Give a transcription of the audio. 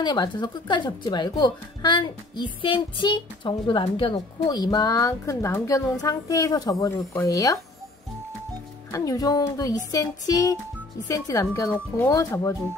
맞춰서 끝까지 접지 말고 한 2cm 정도 남겨놓고 이만큼 남겨놓은 상태에서 접어줄 거예요. 한 요 정도 2cm 남겨놓고 접어줄.